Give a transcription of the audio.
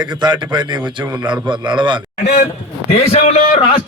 ఏకతాటిపైన ఈ ఉద్యమం నడవాలి. అంటే దేశంలో రాష్ట్ర.